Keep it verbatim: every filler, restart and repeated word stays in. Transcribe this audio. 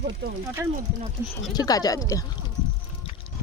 নটার মধ্যে, নটার সময়। ঠিক আছে আজকে।